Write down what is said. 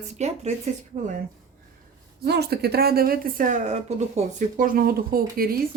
25-30 хвилин. Знову ж таки, треба дивитися по духовці. У кожного духовки різні.